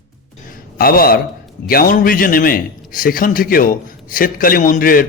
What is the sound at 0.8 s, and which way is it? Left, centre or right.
A man's voice, left.